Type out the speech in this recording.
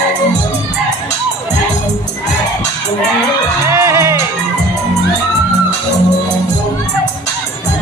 Hey!